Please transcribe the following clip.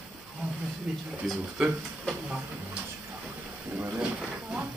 Hvala predsjedniče. Izvolite. Ima.